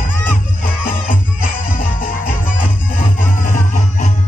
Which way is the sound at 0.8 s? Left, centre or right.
Left.